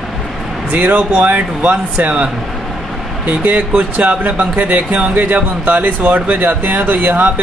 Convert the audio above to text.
0.17, ठीक है। कुछ आपने पंखे देखे होंगे जब 39 वाट पे जाते हैं तो यहाँ पे।